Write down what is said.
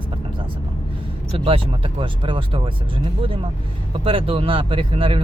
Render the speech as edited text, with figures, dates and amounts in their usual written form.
Транспортним засобом. Тут бачимо, також перелаштовуватися вже не будемо. Попереду на.